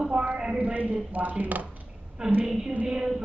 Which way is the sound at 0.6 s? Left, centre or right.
Right.